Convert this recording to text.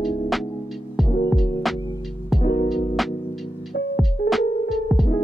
(no speech)